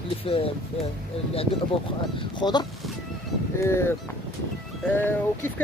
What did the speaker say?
اللي عنده الأبواب خضر. وكيف.